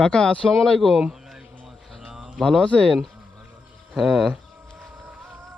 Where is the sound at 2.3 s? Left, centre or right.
Centre.